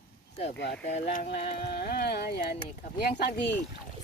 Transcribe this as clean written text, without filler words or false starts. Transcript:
Seba telang la yani khap yang sakdi.